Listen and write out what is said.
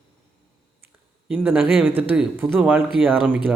இந்த நகையை விற்றுட்டு புது வாழ்க்கையை ஆரம்பிக்கலாம்.